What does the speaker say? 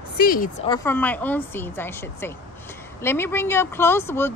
seeds, or from my own seeds, I should say. Let me bring you up close. We'll